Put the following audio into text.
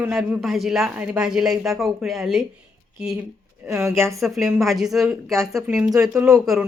ठेवणार मी भाजीला. आणि भाजीला एकदा का उकळी आली की गॅसचा फ्लेम जो आहे तो लो करून.